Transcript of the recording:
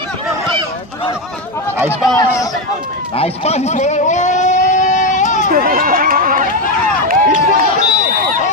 Nice pass. Nice pass. Ismael. Ismael.